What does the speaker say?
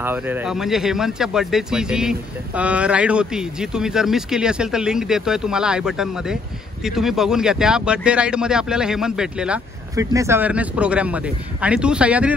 म्हणजे हेमंतच्या बर्थडेची जी राईड होती, जी तुम्ही जर मिस केली असेल तर लिंक देतोय तुम्हाला आय बटनमध्ये, ती तुम्ही बघून घ्या. त्या बर्थडे राईडमध्ये आपल्याला हेमंत भेटलेला फिटनेस अवेअरनेस प्रोग्राममध्ये. आणि तू सह्याद्री.